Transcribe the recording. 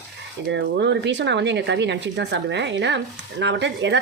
இது ஒரு ஒரு பீஸும் நான் வந்து எங்கள் கவியை நினச்சிட்டு தான் சாப்பிடுவேன். ஏன்னா நான் அவர்கிட்ட.